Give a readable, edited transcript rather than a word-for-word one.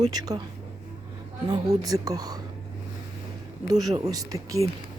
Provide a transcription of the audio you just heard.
Ручка на гудзиках. Дуже ось такі.